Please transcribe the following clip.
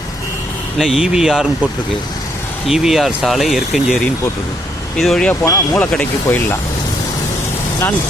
இல்லை EVRன்னு போட்டிருக்கு. EVR சாலை எருக்கஞ்சேரின்னு போட்டிருக்கு. இது வழியாக போனால் மூலக்கடைக்கு போயிடலாம். நான்